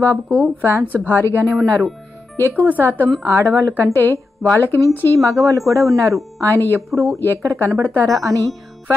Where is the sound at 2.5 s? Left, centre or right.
Right.